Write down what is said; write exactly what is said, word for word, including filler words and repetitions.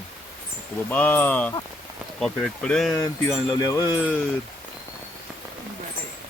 नको बाबा, कॉपीराईट पडेल ती गाणी लावल्यावर. बरं.